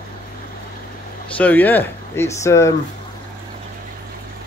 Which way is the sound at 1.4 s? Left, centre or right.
Centre.